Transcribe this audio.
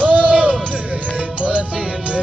पछि।